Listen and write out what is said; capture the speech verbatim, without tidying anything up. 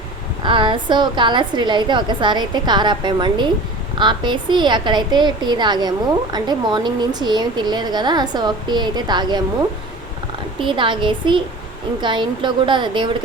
So కాళహస్తిలో అయితే ఒకసారి అయితే కారు ఆపామండి. ఆపేసి అక్కడైతే టీ తాగాము. అంటే మార్నింగ్ నుంచి ఏమి తినలేదు కదా, సో ఒక టీ అయితే తాగాము. టీ తాగేసి ఇంకా ఇంట్లో కూడా దేవుడికి.